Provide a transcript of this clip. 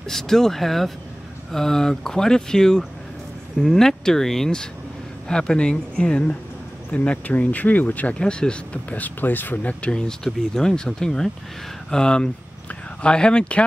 Still have quite a few nectarines happening in the nectarine tree, which I guess is the best place for nectarines to be doing something, right? I haven't